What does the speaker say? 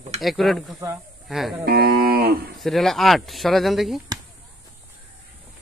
Accurate. হ্যাঁ, serial 8, সরাই দেন দেখি।